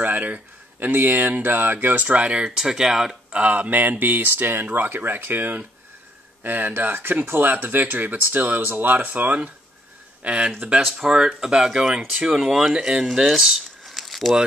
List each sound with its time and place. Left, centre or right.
0.0 s speech: right
2.1 s speech: right
2.4 s speech: centre
3.3 s speech: right
3.5 s speech: right
4.0 s speech: right
7.2 s speech: right
10.2 s speech: right
10.8 s speech: centre
11.1 s speech: centre
13.8 s a sound: centre